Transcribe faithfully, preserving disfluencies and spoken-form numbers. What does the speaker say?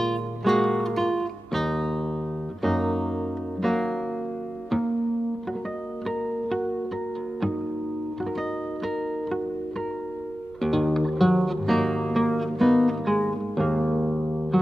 (no speech)